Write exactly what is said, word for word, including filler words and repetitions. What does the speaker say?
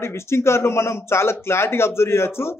Visiting కార్డులో మనం చాలా క్లారిటీగా అబ్జర్వ్ చేయొచ్చు.